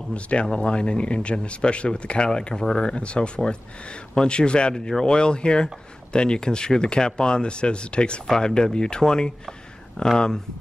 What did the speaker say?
Down the line in your engine, especially with the catalytic converter and so forth. Once you've added your oil here, then you can screw the cap on. This says it takes 5W20.